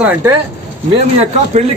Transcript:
అంటే మేము యొక్క పెళ్లి.